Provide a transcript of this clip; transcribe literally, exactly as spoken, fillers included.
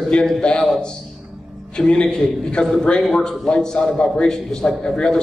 Again, balance, communicate, because the brain works with light, sound, and vibration, just like every other.